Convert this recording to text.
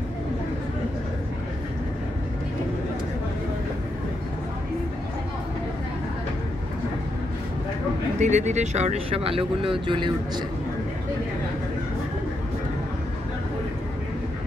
ধীরে ধীরে শহরের সব আলোগুলো জ্বলে উঠছে।